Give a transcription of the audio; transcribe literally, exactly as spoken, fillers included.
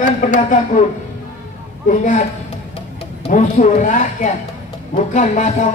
Jangan pernah takut. Ingat, musuh rakyat bukan masa.